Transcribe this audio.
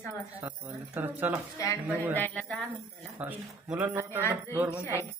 7:15. 7 वाजले. तर चला. स्टँडपर्यंत जायला 10 मिनिटं लागतील. मुलांना आणि आज रिक्षा डोर बंद. आहे.